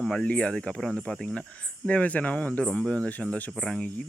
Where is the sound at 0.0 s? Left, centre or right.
Centre.